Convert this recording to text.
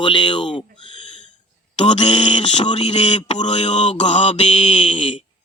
হলেও তোদের শরীরে প্রয়োগ হবে।